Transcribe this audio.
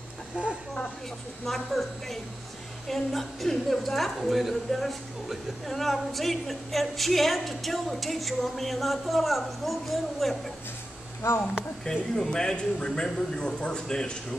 This was my first day, and there was apple in the desk, and I was eating it, and she had to tell the teacher on me, and I thought I was going to get a whipping. Oh. Can you imagine remembering your first day of school?